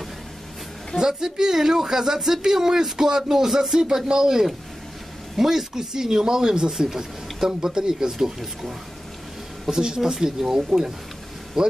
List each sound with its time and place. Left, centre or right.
0.9 s speech: centre
9.7 s speech: right